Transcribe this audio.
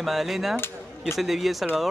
Magdalena y es el de Villa El Salvador.